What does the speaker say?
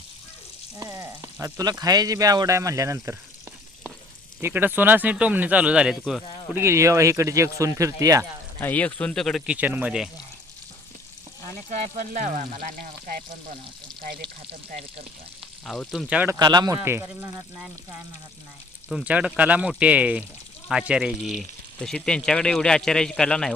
आता तुला खायची बी आवड आहे म्हणल्यानंतर. तिकडं सोनासनी टोमणी चालू झाली. कुठे गेली? हे इकडची एक सून फिरते या आणि एक सून तिकडे किचनमध्ये आहे. आणि काय पण लावा आम्हाला, आम्ही काय पण बनवतो, काय बी खातो, काय बी करतो. अहो, तुमच्याकडे कला मोठी आहे. तरी म्हणत नाही आम्ही, काय म्हणत नाही. तुमच्याकडे कला मोठी आहे आचार्याची, तशी त्यांच्याकडे एवढी आचार्याची कला नाही.